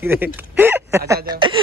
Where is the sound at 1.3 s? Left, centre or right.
Centre.